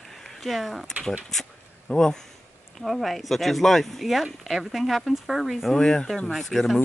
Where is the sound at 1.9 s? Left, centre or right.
Centre.